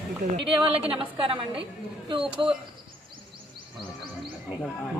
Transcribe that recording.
Media వాళ్ళకి నమస్కారం అండి. ఉప్పు.